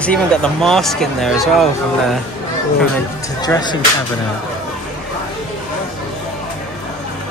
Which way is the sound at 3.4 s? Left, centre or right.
Centre.